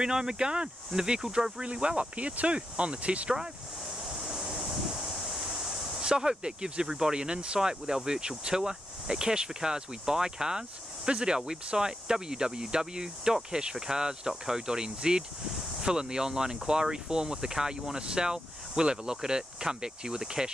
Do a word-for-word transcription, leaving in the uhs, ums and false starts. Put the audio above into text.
Renault Megane, and the vehicle drove really well up here too on the test drive. So I hope that gives everybody an insight with our virtual tour. At Cash for Cars, we buy cars. Visit our website w w w dot cash for cars dot co dot n z. Fill in the online inquiry form with the car you want to sell. We'll have a look at it, come back to you with a cash